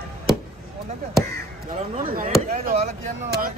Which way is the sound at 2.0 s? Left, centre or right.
Right.